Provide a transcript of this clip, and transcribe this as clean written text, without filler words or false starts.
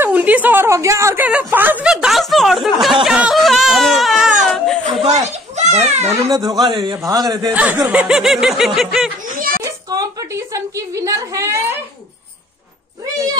19 और हो गया और कह रहे 5 में 10 फोड़ दूंगा, क्या हुआ? पता है, बैलून ने धोखा दे दिया, भाग रहे थे इधर भाग रहे थे। इस कंपटीशन की विनर है रिया।